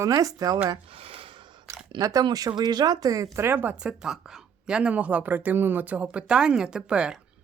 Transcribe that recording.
Нести, але на тому, що виїжджати треба, це так. Я не могла пройти мимо цього питання тепер.